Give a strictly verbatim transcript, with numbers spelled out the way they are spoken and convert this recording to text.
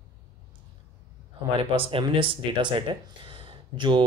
हमारे पास MNIST data set है जो।